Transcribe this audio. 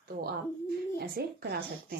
तो आप ऐसे करा सकते हैं।